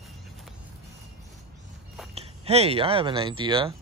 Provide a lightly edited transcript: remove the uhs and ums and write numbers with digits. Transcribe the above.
Hey, I have an idea.